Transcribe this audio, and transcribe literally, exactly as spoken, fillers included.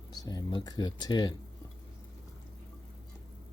ใส่มะเขือเทศ